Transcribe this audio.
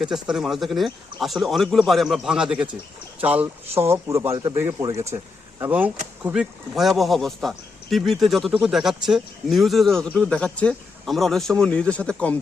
স্থানীয় মানুষদেরকে নিয়ে আসলে অনেকগুলো বাড়ি আমরা ভাঙা দেখেছি, চাল সহ পুরো বাড়িটা ভেঙে পড়ে গেছে এবং খুবই ভয়াবহ অবস্থা। টিভিতে যতটুকু দেখাচ্ছে, নিউজে যতটুকু দেখাচ্ছে, আমরা অনেক সময় নিউজের সাথে কম।